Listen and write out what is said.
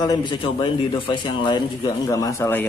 Kalian bisa cobain di device yang lain juga nggak masalah ya.